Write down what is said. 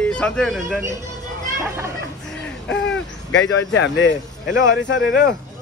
सन्चै हुनुहुन्छ नि गाइज? अहिले चाहिँ हामीले, हेलो हरि सर, हेलो।